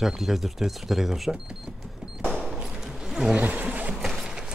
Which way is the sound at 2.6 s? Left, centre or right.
Centre.